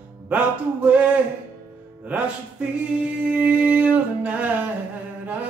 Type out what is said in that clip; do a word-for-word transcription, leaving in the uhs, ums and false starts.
About the way that I should feel tonight. I